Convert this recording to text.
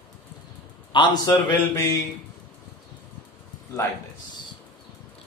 Answer will be like this.